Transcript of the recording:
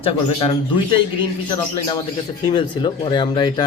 করবে, কারণ দুইটাই green fisher offline আমাদের কাছে ফিমেল ছিল, পরে আমরা এটা।